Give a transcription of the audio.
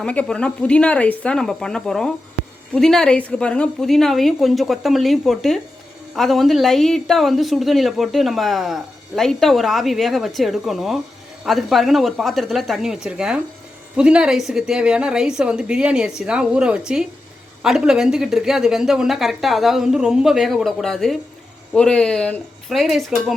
சமைக்க போகிறோன்னா புதினா ரைஸ் தான் நம்ம பண்ண போகிறோம். புதினா ரைஸ்க்கு பாருங்கள், புதினாவையும் கொஞ்சம் கொத்தமல்லியும் போட்டு அதை வந்து லைட்டாக வந்து சுடுதண்ணியில் போட்டு நம்ம லைட்டாக ஒரு ஆவி வேக வச்சு எடுக்கணும். அதுக்கு பாருங்கள், நான் ஒரு பாத்திரத்தில் தண்ணி வச்சுருக்கேன். புதினா ரைஸுக்கு தேவையான ரைஸை வந்து பிரியாணி அரிசி தான் ஊற வச்சு அடுப்பில் வெந்துக்கிட்டு இருக்குது. அது வெந்த உடனே கரெக்டாக, அதாவது வந்து ரொம்ப வேக விடக்கூடாது. ஒரு ஃப்ரை ரைஸ்க்கு எடுப்போம்.